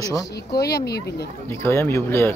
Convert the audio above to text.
Ikkovi ham yubiley. Ikkovi ham yubiley.